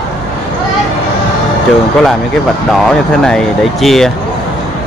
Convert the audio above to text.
Trường có làm những cái vạch đỏ như thế này để chia.